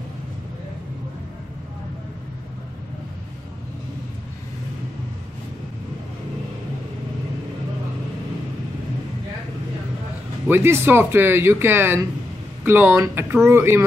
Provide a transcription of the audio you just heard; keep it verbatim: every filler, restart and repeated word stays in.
With this software, you can clone a true image.